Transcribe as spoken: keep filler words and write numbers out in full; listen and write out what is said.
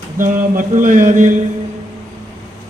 എന്നാൽ മറ്റുള്ള ജാതിയിൽ.